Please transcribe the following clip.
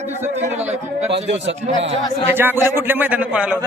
5 दिवसात. याच्या अगोदर कुठल्या मैदानात पळाला होता?